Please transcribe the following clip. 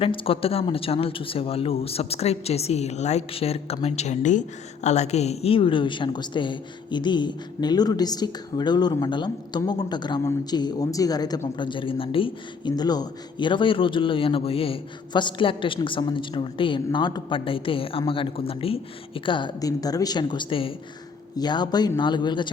Friends, కొత్తగా మన channel చూసేవాళ్ళు సబ్స్క్రైబ్ చేసి like, share, comment చేయండి. అలాగే ఈ వీడియో విషయానికి వస్తే ఇది నెల్లూరు డిస్టిక్ విడవలూరు మండలం తుమ్మగుంట గ్రామం నుంచి వంశీ గారు అయితే పంపడం జరిగిందండి. ఇందులో 20 రోజుల్లో ఏనబోయే ఫస్ట్ లాక్టేషన్కి సంబంధించినటువంటి నాటు పడ్డ అయితే అమ్మకానికి ఉందండి. ఇక దీని ధర విషయానికి వస్తే 54,000గా.